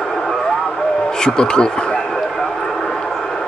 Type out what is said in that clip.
Je sais pas trop.